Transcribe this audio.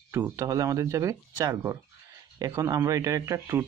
2, তাহলে আমাদের যাবে 4 ঘর। এখন আমরা এটার একটা ট্রুথ।